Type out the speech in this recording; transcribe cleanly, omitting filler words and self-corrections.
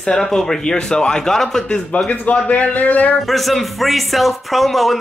Set up over here, so I gotta put this Bucket Squad banner there for some free self-promo in